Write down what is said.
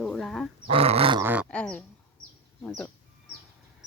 ดุละ เออ มาดุ